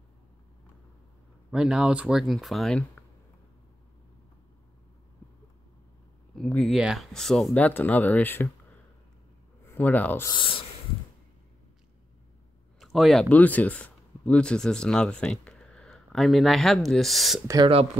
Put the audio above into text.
Right now it's working fine. Yeah, so that's another issue. What else? Oh yeah, Bluetooth. Bluetooth is another thing. I mean, I have this paired up.